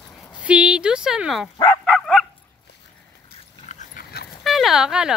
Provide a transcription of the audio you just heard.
Fille, doucement. Alors,